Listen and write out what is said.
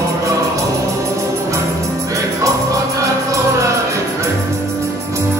De kummt von Land oder de Weg.